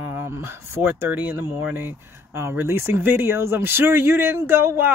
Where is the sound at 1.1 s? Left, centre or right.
Centre.